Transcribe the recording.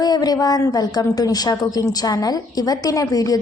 Everyone, welcome to Nisha cooking channel. ಇವತ್ತಿನ video.